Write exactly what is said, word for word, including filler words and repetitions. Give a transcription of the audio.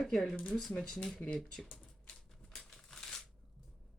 Як я люблю смачний хлібчик.